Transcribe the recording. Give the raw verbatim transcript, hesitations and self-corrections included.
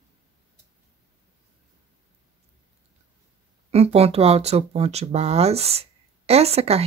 Um ponto alto sobre o ponto de base. Essa carreira.